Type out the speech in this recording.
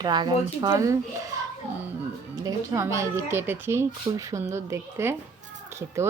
Dragon ফল দেখেছো, আমি এই যে কেটেছি, খুব সুন্দর দেখতে, খেতেও।